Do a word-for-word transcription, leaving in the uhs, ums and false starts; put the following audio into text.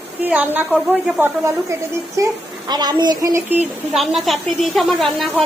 কি রান্না করবো, এই যে পটল আলু কেটে দিচ্ছে, আর আমি এখানে কি রান্না চাপিয়ে দিয়েছি আমার রান্নাঘর।